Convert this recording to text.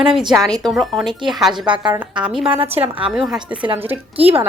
আমি জানি তোমরা অনেকেই হাসবা, কারণ আমি বানাচ্ছিলাম, আমিও হাসতেছিলাম যেটা কি বানা।